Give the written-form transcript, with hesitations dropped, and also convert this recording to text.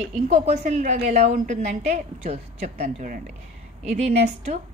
ఇంకో క్వశ్చన్ ఎలా ఉంటుందంటే చెప్తాను చూడండి. ఇది నెక్స్ట్.